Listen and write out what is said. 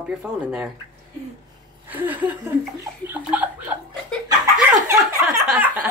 Your phone in there.